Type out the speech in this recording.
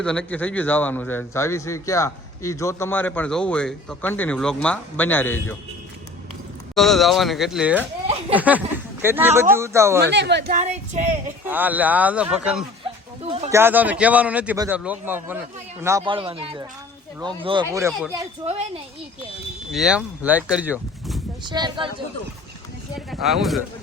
તો નક્કી થઈ ગયું જવાનું છે. જાવી છે ક્યાં એ જો તમારે પણ જોવું હોય તો કન્ટિન્યુ બ્લોગમાં બન્યા રહેજો. તો જવાની કેટલી હે, કેટલી બધી ઉતાવળ છે. વધારે છે. હા લે, આ તો ભખન ક્યાં જવાનું કહેવાનું નથી, બધા બ્લોગમાં પણ ના પાડવાની છે. બ્લોગ જોવે પૂરેપૂર. જોવે ને ઈ કહેવાનું. એમ લાઈક કરજો. શેર કરજો. હા, શું છે?